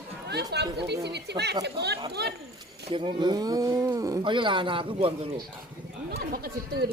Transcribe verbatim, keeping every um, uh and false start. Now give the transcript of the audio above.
ความคือมีชีวิตที่ว่าจะเบิดเบิด เจ็ดหก อืม เอายลานาคือบวมสรุป นอนเขาก็สิตื่น